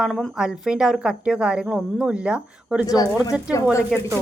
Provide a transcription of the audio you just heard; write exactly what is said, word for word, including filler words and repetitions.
കാണുമ്പം അൽഫൈന്റെ ആ ഒരു കട്ടിയോ കാര്യങ്ങളോ ഒന്നുമില്ല, ഒരു ജോർജറ്റ് പോലെയൊക്കെ.